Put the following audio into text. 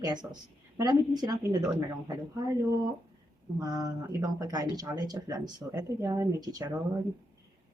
Pesos. Marami din silang tinda doon. Merong halo-halo, mga ibang pagkain at saka leche flan. So, eto yan, may chicharon.